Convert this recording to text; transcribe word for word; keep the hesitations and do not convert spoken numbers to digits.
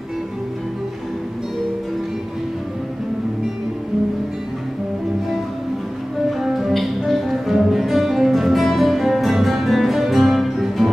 (no speech)